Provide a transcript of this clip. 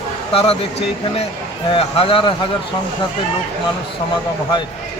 তারা দেখছে। এখানে হাজার হাজার সংখ্যাতে লোক মানুষ সমাগম হয়।